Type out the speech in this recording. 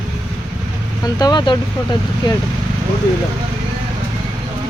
ಅಂಥವ ದೊಡ್ಡ ಫೋಟೋ ಕೇಳ್ರಿ. ಇಲ್ಲ.